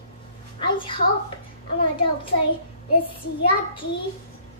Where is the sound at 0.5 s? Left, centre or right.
Centre.